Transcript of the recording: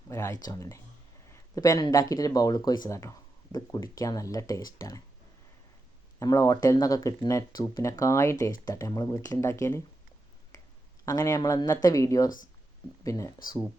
ഒരാഴ്ച കൊണ്ട് തന്നെ. ഇതിപ്പോൾ ഞാൻ ഉണ്ടാക്കിയിട്ടൊരു ബൗളിലേക്ക് ഒഴിച്ചതാട്ടോ. ഇത് കുടിക്കാൻ നല്ല ടേസ്റ്റാണ്. നമ്മൾ ഹോട്ടലിൽ നിന്നൊക്കെ കിട്ടുന്ന സൂപ്പിനേക്കായി ടേസ്റ്റാട്ടോ നമ്മൾ വീട്ടിലുണ്ടാക്കിയാൽ. അങ്ങനെ നമ്മൾ ഇന്നത്തെ വീഡിയോസ് പിന്നെ സൂപ്പ്.